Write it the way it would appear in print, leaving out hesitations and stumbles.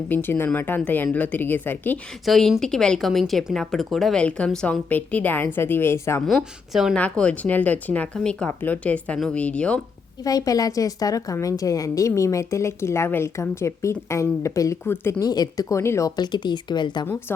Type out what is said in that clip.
అనిపించింది అనమాట అంత ఎండలో తిరిగేసరికి. సో ఇంటికి వెల్కమింగ్ చెప్పినప్పుడు కూడా welcome song పెట్టి డ్యాన్స్ అది వేసాము. సో నాకు ఒరిజినల్ది వచ్చినాక మీకు అప్లోడ్ చేస్తాను వీడియో. ఈ వైపు ఎలా చేస్తారో కమెంట్ చేయండి. మేమైతే లైక్ ఇలా welcome చెప్పి అండ్ పెళ్లి కూతుర్ని ఎత్తుకొని లోపలికి తీసుకువెళ్తాము. సో.